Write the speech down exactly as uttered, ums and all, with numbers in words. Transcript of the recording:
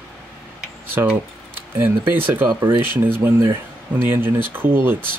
So, and the basic operation is when they're when the engine is cool, it's